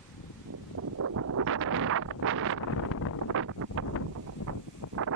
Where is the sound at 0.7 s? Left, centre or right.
Right.